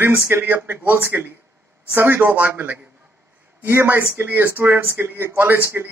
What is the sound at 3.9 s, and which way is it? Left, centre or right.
A man's voice, right.